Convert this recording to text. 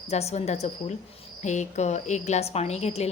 जास्वंदाचं फूल. हे एक एक ग्लास पाणी घेतलेलं.